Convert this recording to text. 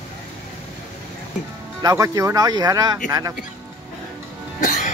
Đâu có chưa nói gì hết á. Nãy đâu.